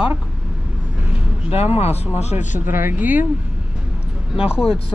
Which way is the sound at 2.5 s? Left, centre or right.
Right.